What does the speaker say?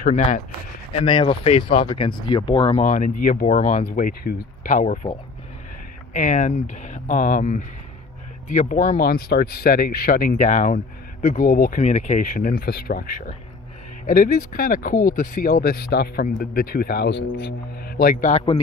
Internet, and they have a face-off against Diaboromon, and Diaboromon's way too powerful. And Diaboromon starts shutting down the global communication infrastructure. And it is kind of cool to see all this stuff from the 2000s. Like back when